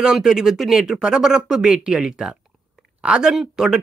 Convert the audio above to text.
தெரிவித்து நேற்று பரபரப்பு பேட்டி அளித்தார். அதன் தொடர்.